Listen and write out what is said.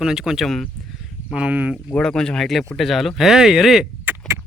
నుంచి కొంచెం మనం గోడ కొంచెం హైట్ లేపుకుంటే చాలు. హే ఎరే.